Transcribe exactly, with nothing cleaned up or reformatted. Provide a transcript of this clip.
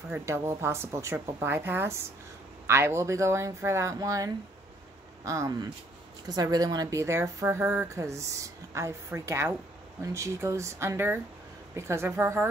For her double, possible triple bypass. I will be going for that one. Um, because I really want to be there for her, because I freak out when she goes under because of her heart.